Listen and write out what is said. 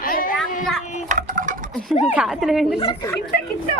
காத்துல விழுந்துருச்சு.